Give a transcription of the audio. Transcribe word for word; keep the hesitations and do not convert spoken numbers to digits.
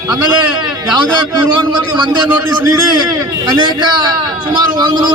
ಆಮೇಲೆ ಯಾವುದೇ ಪೂರ್ವಾನುಮತಿ, ಒಂದೇ ನೋಟಿಸ್ ನೀಡಿ ಅನೇಕ ಸುಮಾರು ಒಂದು.